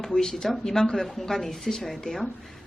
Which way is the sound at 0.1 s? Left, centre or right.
Left.